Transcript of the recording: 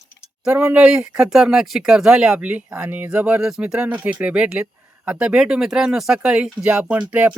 तर मंडळी, खतरनाक शिकार झाली आपली आणि जबरदस्त मित्रांनो खेकडे भेटलेत. आता भेटू मित्रांनो सकाळी, जे आपण ट्रॅप.